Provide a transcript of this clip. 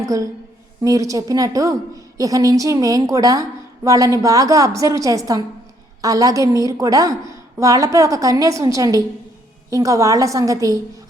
Uncle, మీరు చెప్పినట్టు ఇక నుంచి మేం కూడా వాళ్ళని బాగా అబ్జర్వ్ చేస్తాం. అలాగే మీరు కూడా వాళ్ళపై ఒక కన్నేసి ఉంచండి. ఇంకా వాళ్ళ సంగతి.